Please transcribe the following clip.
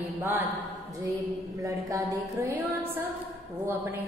बाद जो ये लड़का देख रहे हो आप सब, वो अपने।